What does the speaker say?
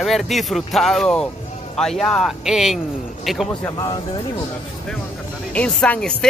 Haber disfrutado allá en ¿cómo se llamaba? ¿Dónde venimos? En San Esteban.